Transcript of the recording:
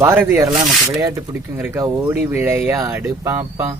பாரதியார்லாம் நமக்கு விளையாட்டு பிடிக்குங்கிறக்கா ஓடி விளையாடு பாப்பா.